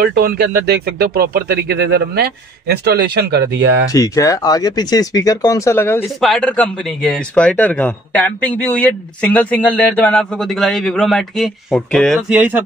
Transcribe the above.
Tone के अंदर देख सकते हो प्रॉपर तरीके से इधर हमने इंस्टॉलेशन कर दिया है। ठीक है, आगे पीछे स्पीकर कौन सा लगा है? स्पाइडर कंपनी के। स्पाइडर का डैम्पिंग भी हुई है, single single layer तो मैंने आपको दिखलाई विब्रोमैट की। ओके। यही सब।